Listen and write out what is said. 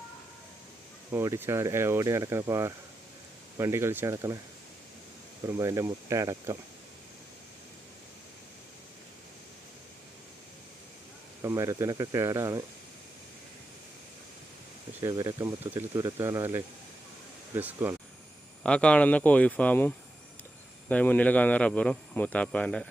ഓടി നടക്കുന്ന വണ്ടി കളിച്ച് നടക്കണ ഉറുമ്പ്, അതിന്റെ മുട്ട അടക്കം. അപ്പം മരത്തിനൊക്കെ കേടാണ്. പക്ഷെ ഇവരൊക്കെ മൊത്തത്തിൽ തുരത്താനാലേ റിസ്ക്കുമാണ്. ആ കാണുന്ന കോഴി ഫാമും അതായത് മുന്നിൽ കാണുന്ന റബ്ബറും മൂത്താപ്പാന്റെ.